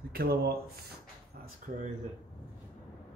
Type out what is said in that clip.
The kilowatts, that's crazy.